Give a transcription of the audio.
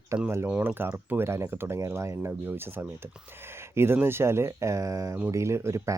പെട്ടെന്ന് നല്ലോണം കറുപ്പ് വരാനൊക്കെ തുടങ്ങിയായിരുന്നു ആ എണ്ണ ഉപയോഗിച്ച സമയത്ത്. ഇതെന്ന് വെച്ചാൽ മുടിയിൽ ഒരു.